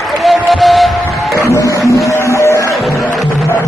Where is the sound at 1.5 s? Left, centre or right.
Left.